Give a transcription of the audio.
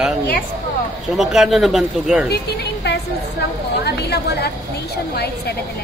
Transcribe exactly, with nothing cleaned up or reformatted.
Yes po. So magkano naman to, girl? fifty-nine pesos lang po. Available at Nationwide seven eleven.